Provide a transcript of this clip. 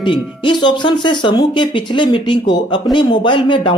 Meeting, इस option से समूह के पिछले मीटिंग को अपने मोबाइल में।